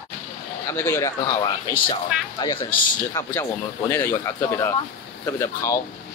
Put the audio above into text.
他们这个油条很好玩，很小，而且很实，它不像我们国内的油条特别的特别的抛。